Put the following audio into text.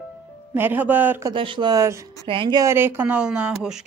Merhaba arkadaşlar, Rengarenk kanalına hoş